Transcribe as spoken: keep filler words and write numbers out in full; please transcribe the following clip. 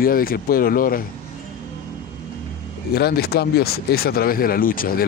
De que el pueblo logra grandes cambios es a través de la lucha, de